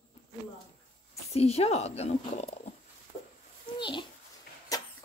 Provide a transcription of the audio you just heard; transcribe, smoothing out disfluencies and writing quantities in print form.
Se joga no colo.